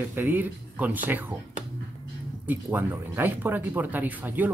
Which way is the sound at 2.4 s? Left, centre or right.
Right.